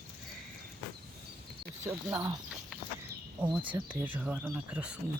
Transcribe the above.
Ось одна. О, ця теж гарна красуня.